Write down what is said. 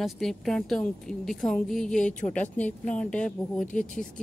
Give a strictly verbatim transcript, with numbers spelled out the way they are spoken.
Snake plant तो दिखाऊंगी। ये छोटा स्नेक प्लांट है, बहुत ही अच्छी इसकी।